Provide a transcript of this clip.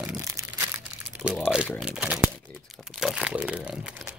Blue Eyes or any kind of Renegades except for Buster Blader and